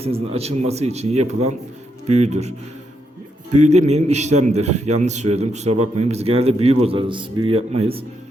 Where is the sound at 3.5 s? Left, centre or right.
Right.